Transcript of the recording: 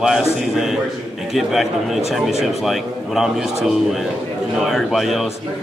Last season and get back to winning championships like what I'm used to and, you know, everybody else.